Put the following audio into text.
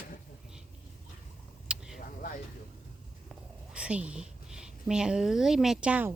กำลังไล่อยู่ สี แม่เอ้ย แม่เจ้า